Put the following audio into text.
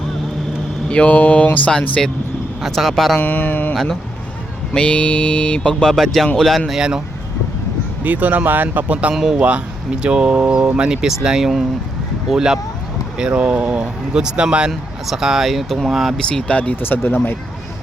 Yung sunset at saka parang ano, may pagbabadyang ulan, ayan oh. Dito naman papuntang MOA, medyo manipis lang yung ulap pero goods naman at saka yung itong mga bisita dito sa Dolomite.